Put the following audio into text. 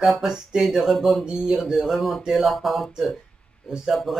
Capacité de rebondir, de remonter la pente, ça pourrait.